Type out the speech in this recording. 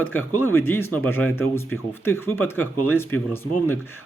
Випадках, коли ви дійсно бажаєте успіху, в тих випадках, коли співрозмовник